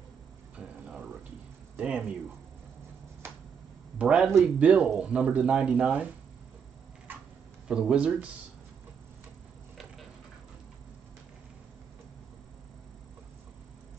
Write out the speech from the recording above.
Not a rookie. Damn you. Bradley Beal, numbered to 99 for the Wizards.